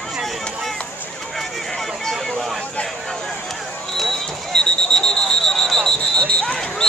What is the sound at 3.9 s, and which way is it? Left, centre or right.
Fire alarm, centre.